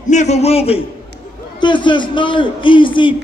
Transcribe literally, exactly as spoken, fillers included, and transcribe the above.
Never will be. This is no easy.